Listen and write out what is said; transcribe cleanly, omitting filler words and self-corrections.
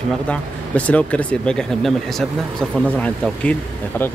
مخدع، بس لو الكراسي ارباج إحنا بنعمل حسابنا بصرف النظر عن التوكيل هيخرج.